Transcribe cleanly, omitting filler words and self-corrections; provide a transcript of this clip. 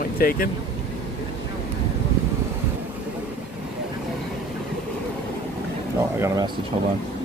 Point taken. Oh, I got a message. Hold on.